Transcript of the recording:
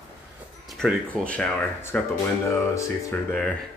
It's a pretty cool shower. It's got the window, see through there.